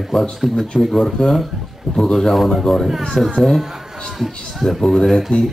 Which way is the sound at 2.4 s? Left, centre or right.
Centre.